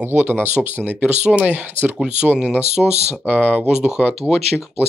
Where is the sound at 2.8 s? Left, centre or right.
Centre.